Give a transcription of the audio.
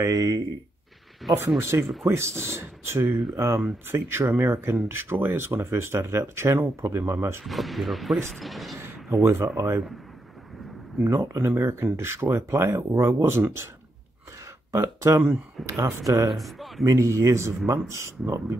I often receive requests to feature American destroyers when I first started out the channel, probably my most popular request. However, I'm not an American destroyer player, or I wasn't. But after many years of months not